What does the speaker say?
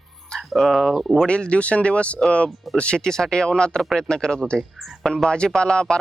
वडील दिवसेंदिवस शेतीसाठी अहोरात्र प्रयत्न करत होते, पण भाजीपाला.